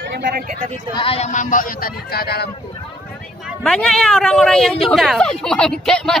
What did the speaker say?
Yang barangkat tadi itu. Ah, yang mambaknya tadi ke dalam tu. Banyak ya orang-orang yang tinggal. Mangkek.